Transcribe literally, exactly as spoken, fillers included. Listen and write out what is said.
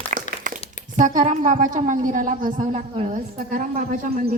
सखाराम बाबाच्या मंदिराला बसवला कळस. सखाराम बाबाच्या मंदिर.